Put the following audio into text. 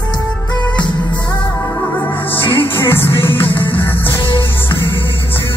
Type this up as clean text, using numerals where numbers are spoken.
She kissed me and I tasted.